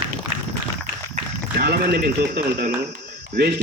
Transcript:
చాలామంది నేను చూస్తూ ఉంటాను, వేస్ట్.